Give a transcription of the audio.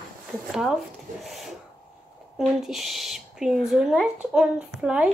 Gekauft. Und ich bin so nett und Fleisch.